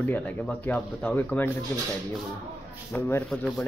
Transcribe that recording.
बढ़िया लगे। बाकी आप बताओगे, कमेंट करके बता दिए मुझे। मेरे पर जो बने।